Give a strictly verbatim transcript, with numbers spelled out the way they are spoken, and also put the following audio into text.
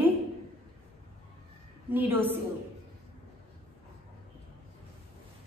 Cnidocil.